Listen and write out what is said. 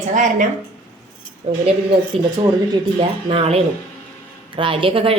കാരണം നമുക്ക് നബിദിനത്തിന്റെ ചോറ് കിട്ടിയിട്ടില്ല. നാളെയാണ് റാലിയൊക്കെ.